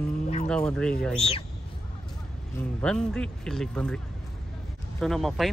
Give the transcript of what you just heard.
ಬಂದ್ವಿ ಈಗ ಹಿಂಗೆ ಹಿಂಗೆ ಬಂದು ಇಲ್ಲಿಗೆ ಬಂದ್ವಿ. ಸೊ ನಮ್ಮ ಫೈನಲ್.